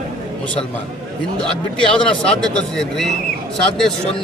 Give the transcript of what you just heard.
ಮುಸಲ್ಮಾನ್, ಹಿಂದೂ. ಅದು ಬಿಟ್ಟು ಯಾವ್ದನ್ನ ಸಾಧನೆ ತೋರಿಸಿದೇನ್ರಿ? ಸಾಧನೆ 0.